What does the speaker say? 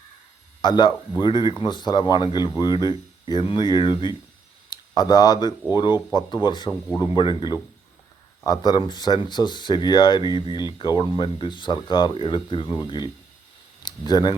അല്ല വീടിരിക്കുന്ന സ്ഥലമാണെങ്കിൽ വീട് എന്ന് എഴുതി അതാത് ഓരോ 10 വർഷം കൂടുമ്പോഴെങ്കിലും അത്തരം സെൻസസ് ശരിയായ രീതിയിൽ ഗവൺമെൻറ് സർക്കാർ എടുത്തിരുന്നുവെങ്കിൽ.